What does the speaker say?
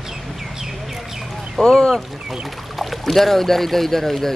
ओ इधर आओ, इधर इधर इधर आओ, इधर।